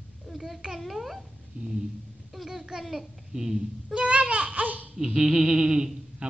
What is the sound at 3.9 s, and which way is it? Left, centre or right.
Speech, right.